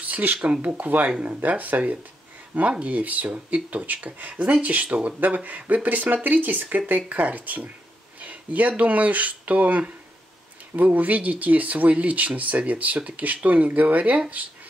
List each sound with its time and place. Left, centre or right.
0.1 s speech: right
0.4 s speech: right